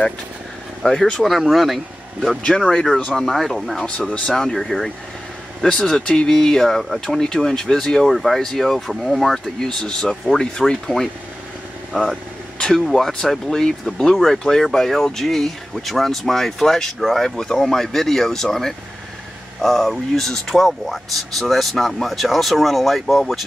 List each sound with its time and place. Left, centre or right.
0.8 s speech: centre
1.1 s speech: centre
2.7 s speech: centre
3.7 s speech: centre
8.1 s speech: centre
9.6 s speech: centre